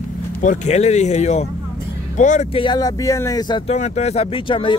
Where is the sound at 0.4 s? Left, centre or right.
Left.